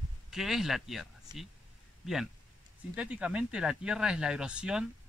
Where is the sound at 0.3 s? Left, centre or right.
Centre.